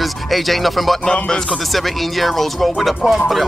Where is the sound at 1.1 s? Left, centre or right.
Centre.